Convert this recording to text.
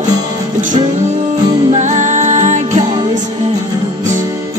And through my callous hands.